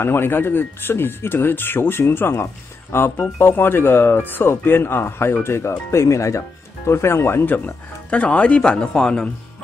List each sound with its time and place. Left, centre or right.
0.0 s speech: left
6.9 s speech: left
7.4 s speech: left
8.1 s speech: left